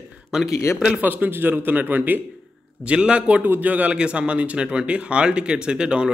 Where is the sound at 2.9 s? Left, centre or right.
Centre.